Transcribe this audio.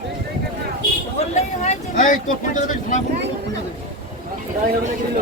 এই তোর ফোনটা দে, থানা ফোন করবো, ফোনটা দে।